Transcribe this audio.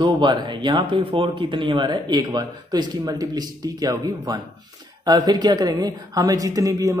2 बार है, यहाँ पे 4 कितनी बार है, एक बार, तो इसकी मल्टीप्लिसिटी क्या होगी, 1। फिर क्या करेंगे, हमें जितनी भी